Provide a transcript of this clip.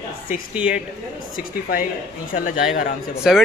68, 65 इंशाल्लाह जाएगा आराम से।